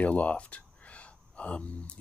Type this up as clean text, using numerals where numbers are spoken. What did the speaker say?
Aloft.